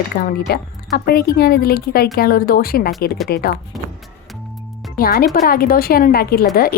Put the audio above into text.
എടുക്കാൻ വേണ്ടിയിട്ട്. അപ്പോഴേക്കും ഞാൻ ഇതിലേക്ക് കഴിക്കാനുള്ള ഒരു ദോശ ഉണ്ടാക്കിയെടുക്കട്ടെ കേട്ടോ. ഞാനിപ്പോൾ റാഗി ദോശയാണ് ഉണ്ടാക്കിയിട്ടുള്ളത്.